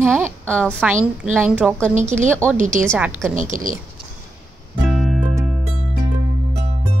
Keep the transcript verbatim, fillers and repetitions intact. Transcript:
है fine line draw करने के लिए और डिटेल्स ऐड करने के लिए।